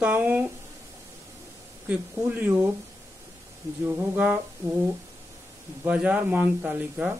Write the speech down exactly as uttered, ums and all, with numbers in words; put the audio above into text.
के कुल योग जो होगा वो बाजार मांग तालिका।